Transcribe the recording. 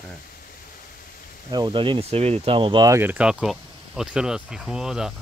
Evo u daljini se vidi tamo bager kako od Hrvatskih voda.